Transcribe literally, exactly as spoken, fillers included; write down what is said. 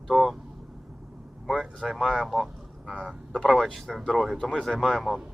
То ми займаємо е, до правої частини дороги, то ми займаємо.